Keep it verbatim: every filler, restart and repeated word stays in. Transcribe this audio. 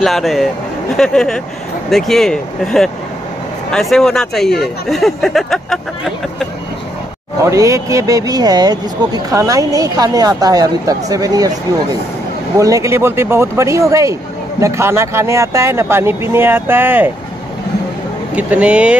ला रहे हैं। देखिए ऐसे होना चाहिए। और एक ये बेबी है जिसको कि खाना ही नहीं खाने आता है अभी तक, सेवन इयर्स की हो गई। बोलने के लिए बोलती बहुत बड़ी हो गई, न खाना खाने आता है न पानी पीने आता है। कितने।